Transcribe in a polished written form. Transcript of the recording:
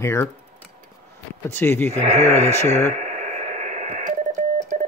Here. Let's see if you can hear this here.